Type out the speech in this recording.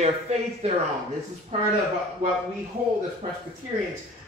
Their faith their own. This is part of what we hold as Presbyterians.